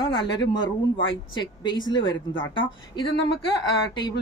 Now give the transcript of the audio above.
നല്ലൊരു maroon white check ബേസിൽ വരുന്നതാട്ടോ. ഇത് നമുക്ക് ടേബിൾ.